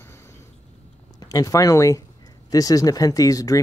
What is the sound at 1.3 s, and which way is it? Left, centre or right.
Speech, left.